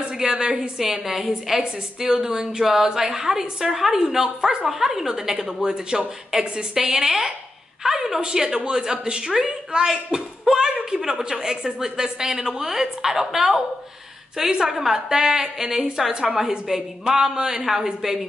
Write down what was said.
Together. He's saying that his ex is still doing drugs. Like, how do you know? First of all, how do you know the neck of the woods that your ex is staying at? How you know she at the woods up the street? Like, why are you keeping up with your ex that's staying in the woods? I don't know. So he's talking about that, and then he started talking about his baby mama and how his baby